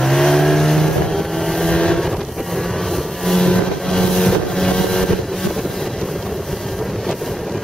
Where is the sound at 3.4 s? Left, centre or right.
Left.